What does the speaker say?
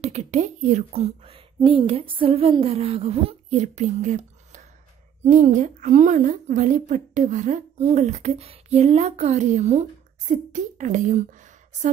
கிட்டே இருக்கும். நீங்கள் செல்வந்தராகவும் இருப்பீங்க. நீங்கள் அம்மனை வழிபட்டு வர உங்களுக்கு எல்லா காரியமும் சித்தி அடையும்.